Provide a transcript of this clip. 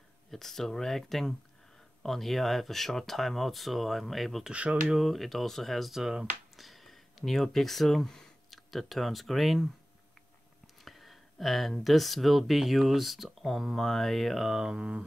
It's still reacting. On here I have a short timeout, so I'm able to show you. It also has the NeoPixel that turns green, and this will be used on my